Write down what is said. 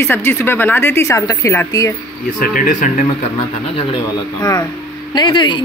सब्जी सुबह बना देती, शाम तक खिलाती है। ये सैटरडे संडे में करना था ना झगड़े वाला काम। हाँ नहीं तो।